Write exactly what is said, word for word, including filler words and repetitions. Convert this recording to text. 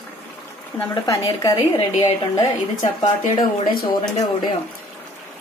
നമ്മുടെ പനീർ കറി റെഡി ആയിട്ടുണ്ട്. ഇത് ചപ്പാത്തിയുടെ കൂടെ ചോറിന്റെ കൂടെയോ.